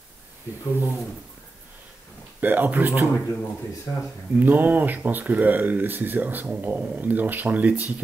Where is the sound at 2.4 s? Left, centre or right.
Right.